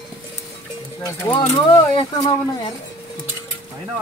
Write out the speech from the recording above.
Oh no, यस्तो नबनाऊ यार। होइन।